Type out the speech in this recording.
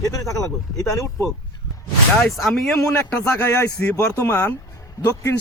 এতই থাকা লাগবে, এটা আমি উঠবো। গাইস, আমি এমন একটা জায়গায় আইছি বর্তমান দক্ষিণ।